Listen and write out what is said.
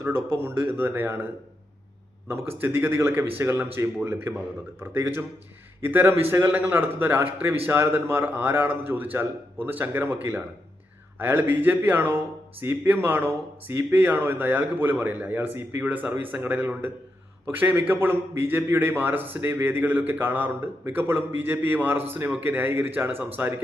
ഒപ്പമുണ്ട് എന്ന് തന്നെയാണ് നമുക്ക് സ്ഥിതിഗതികളൊക്കെ വിശകലനം ചെയ്യുമ്പോൾ ലഭ്യമാകുന്നത്. പ്രത്യേകിച്ചും ഇത്തരം വിശകലനങ്ങൾ നടത്തുന്ന രാഷ്ട്രീയ വിശാരദന്മാർ ആരാണെന്ന് ചോദിച്ചാൽ ഒന്ന് ശങ്കരൻ വക്കീലാണ്. അയാൾ BJP ആണോ CPM ആണോ CPI ആണോ എന്ന് അയാൾക്ക് പോലും അറിയില്ല. അയാൾ CPIയുടെ സർവീസ് സംഘടനയിലുണ്ട്. പക്ഷേ മിക്കപ്പോഴും BJPയുടെയും RSSന്റെയും വേദികളിലൊക്കെ കാണാറുണ്ട്. മിക്കപ്പോഴും BJPയെയും RSSനെയും ഒക്കെ ന്യായീകരിച്ചാണ് സംസാരിക്കുക.